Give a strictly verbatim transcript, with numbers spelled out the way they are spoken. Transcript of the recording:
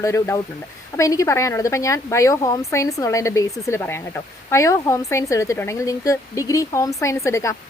ഒരു ഡൗട്ടുണ്ട്. അപ്പോൾ എനിക്ക് പറയാനുള്ളത്, ഇപ്പം ഞാൻ bio home science എന്നുള്ളതിന്റെ ബേസിസിൽ പറയാം കേട്ടോ. Bio home science എടുത്തിട്ടുണ്ടെങ്കിൽ നിങ്ങൾക്ക് degree home science എടുക്കാം.